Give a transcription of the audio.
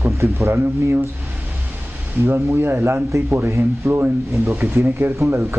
Contemporáneos míos iban muy adelante y, por ejemplo, en lo que tiene que ver con la educación.